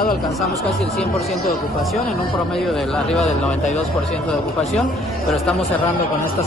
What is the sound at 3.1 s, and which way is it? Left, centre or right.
Speech, centre.